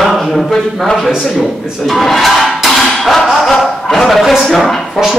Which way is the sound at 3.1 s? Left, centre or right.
Centre.